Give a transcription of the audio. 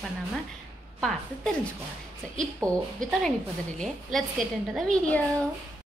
பண்ணாமல் பார்த்து தெரிஞ்சுக்கோங்க. ஸோ இப்போது without any further delay, let's get into the video.